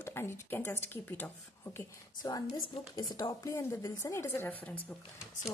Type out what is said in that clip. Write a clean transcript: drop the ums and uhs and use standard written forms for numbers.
And you can just keep it off. Okay, so on this book is the Topley and the Wilson. It is a reference book. So